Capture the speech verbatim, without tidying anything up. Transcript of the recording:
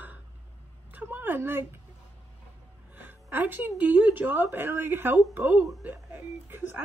Come on, like, actually do your job and like help out, because I